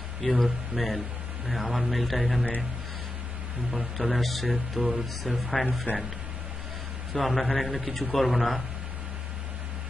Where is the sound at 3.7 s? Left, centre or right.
Centre.